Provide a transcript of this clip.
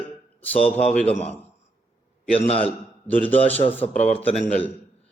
സ്വാഭാവികമാണ്. എന്നാൽ ദുരിതാശ്വാസ പ്രവർത്തനങ്ങൾ.